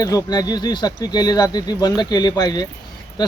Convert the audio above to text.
झोपण्याची जी सक्ती केली जाते ती बंद केली पाहिजे.